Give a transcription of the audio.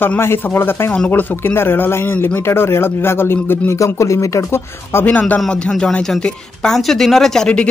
ଶର୍ମା ଏହି ସଫଳତା ପାଇଁ ଅନୁଗୁଳ ସୁକିନ୍ଦା ରେଳ ଲାଇନ ଲିମିଟେଡ୍ ଓ ରେଳ ବିଭାଗ ନିଗମକୁ ଲିମିଟେଡ୍କୁ ଅଭିନନ୍ଦନ ମଧ୍ୟ ଜଣାଇଛନ୍ତି। 5 ଦିନରେ 4 ଡିଗ୍ରୀ।